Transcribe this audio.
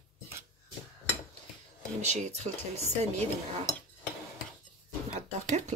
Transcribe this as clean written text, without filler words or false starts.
يعني ماشي تخلط لي السميد مع الدقيق.